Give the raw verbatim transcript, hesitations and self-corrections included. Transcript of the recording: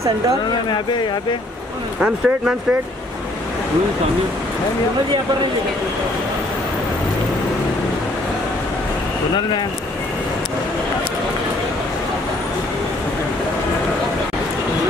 Centre. Ma'am यहाँ पे यहाँ पे। Ma'am straight, ma'am straight. Sonal ma'am.